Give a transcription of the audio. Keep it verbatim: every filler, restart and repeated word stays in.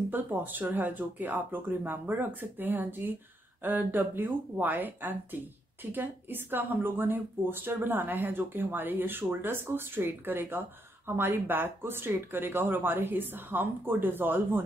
Simple posture है जो कि आप लोग रिमेम्बर रख सकते हैं जी, W Y N T, ठीक है। इसका हम लोगों ने पोस्चर बनाना है जो कि हमारे ये शोल्डर्स को स्ट्रेट करेगा, हमारी बैक को स्ट्रेट करेगा और हमारे इस हम को डिसॉल्व होने।